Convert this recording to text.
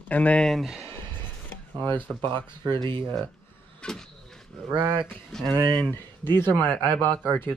And then, oh, there's the box for the rack. And then these are my Eibach R2